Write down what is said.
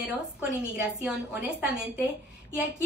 Con Inmigración Honestamente, y aquí.